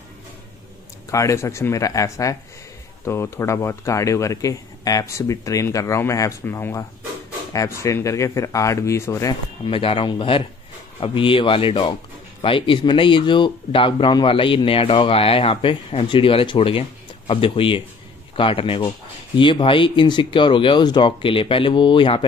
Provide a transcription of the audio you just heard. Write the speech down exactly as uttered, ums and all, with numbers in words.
Cardio section मेरा ऐसा है, तो थोड़ा बहुत कार्डियो करके एप्स भी ट्रेन कर रहा हूँ मैं, एप्स बनाऊँगा, एप्स ट्रेन करके फिर आठ बीस हो रहे हैं, अब मैं जा रहा हूँ घर। अब ये वाले डॉग भाई, इसमें ना ये जो डार्क ब्राउन वाला ये नया डॉग आया है यहाँ पे, एमसीडी वाले छोड़ गए। अब देखो ये काटने को, ये भाई इनसिक्योर हो गया उस डॉग के लिए। पहले वो यहाँ पे।